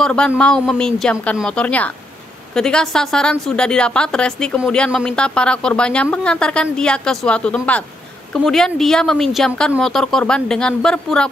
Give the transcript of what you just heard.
Korban mau meminjamkan motornya. Ketika sasaran sudah didapat, Resdi kemudian meminta para korbannya mengantarkan dia ke suatu tempat. Kemudian dia meminjamkan motor korban dengan berpura-pura.